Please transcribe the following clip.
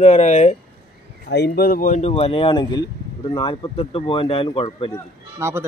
50 point വലയാണെങ്കിൽ ഒരു 48 point ആയാലും കുഴപ്പമില്ല. ഇത്.